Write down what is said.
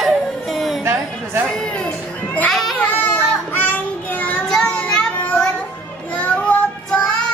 Давай, давай.